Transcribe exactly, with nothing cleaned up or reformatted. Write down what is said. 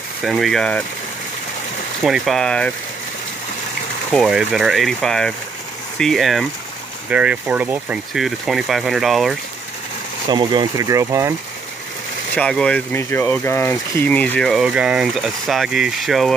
And we got twenty-five koi that are eighty-five centimeters, very affordable, from two to twenty-five hundred dollars. Some will go into the grow pond. Chagois, Mijio Ogons, Ki Mijio Ogons, Asagi, Showa.